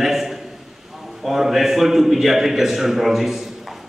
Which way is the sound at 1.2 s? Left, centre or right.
Centre.